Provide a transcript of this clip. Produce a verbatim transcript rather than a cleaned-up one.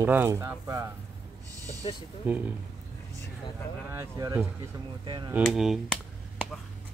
Rang. Tabang. Pedes itu. Heeh. Mas ya rezeki semute nah. Heeh.